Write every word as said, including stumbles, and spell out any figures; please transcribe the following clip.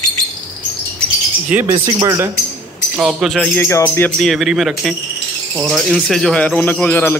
ये basic bird है, आपको चाहिए कि आप भी अपनी एवरी में रखें और इनसे जो है रौनक वगैरह।